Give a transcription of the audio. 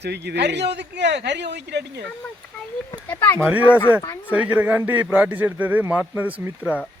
கறியை ஒதுக்குங்க, கறியை ஒதுக்கிறாட்டீங்க. மரிதாச செவிக்கிறக்காண்டி ப்ராக்டிஸ் எடுத்தது மாட்டினது சுமித்ரா.